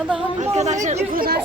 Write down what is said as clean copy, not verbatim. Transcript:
Arkadaşlar o kadar.